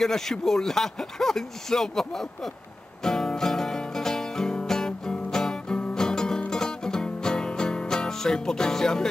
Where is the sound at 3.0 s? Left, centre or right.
Centre.